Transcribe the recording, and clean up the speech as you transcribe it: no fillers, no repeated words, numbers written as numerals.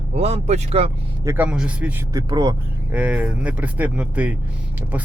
Лампочка, яка може свідчити про непристебнутий.